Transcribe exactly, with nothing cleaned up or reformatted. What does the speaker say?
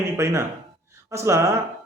నీ పైన. అసలు.